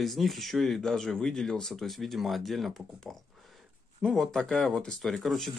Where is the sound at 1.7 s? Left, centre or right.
Centre.